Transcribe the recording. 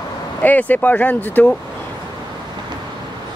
Et c'est pas jeune du tout.